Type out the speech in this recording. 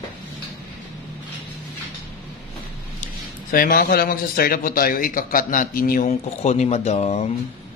So, yung mga kalang, magsa-start na po tayo. Ika-cut natin yung kuko ni Madam.